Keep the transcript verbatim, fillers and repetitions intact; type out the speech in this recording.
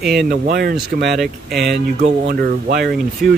In the wiring schematic and you go under wiring and fuse.